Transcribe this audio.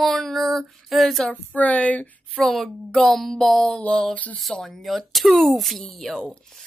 Wonder is afraid from a gumball of Lasagna 2 video.